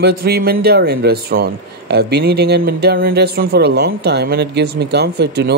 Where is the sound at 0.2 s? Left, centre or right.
Right.